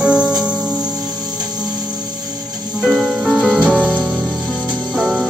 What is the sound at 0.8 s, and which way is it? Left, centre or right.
Music, right.